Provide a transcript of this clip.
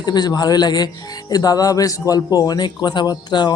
বেশ ভালোই লাগে। এই দাদা বেশ গল্প, অনেক কথাবার্তা।